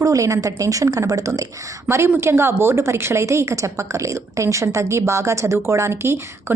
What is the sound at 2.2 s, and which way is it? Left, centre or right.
A woman's voice, right.